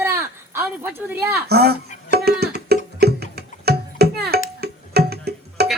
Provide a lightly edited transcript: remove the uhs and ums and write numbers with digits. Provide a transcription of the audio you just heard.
அவனுக்கு பச்சை குதிரையா? ஆ? என்ன? என்ன?